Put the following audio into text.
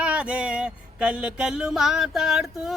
ಅದೇ ಕಲ್ಲು ಕಲ್ಲು ಮಾತಾಡ್ತು.